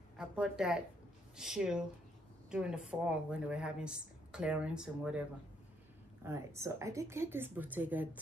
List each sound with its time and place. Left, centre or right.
0.2 s speech: centre
6.2 s a woman's voice: centre